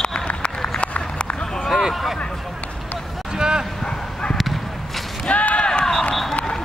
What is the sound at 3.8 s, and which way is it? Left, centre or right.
Bow-wow, left.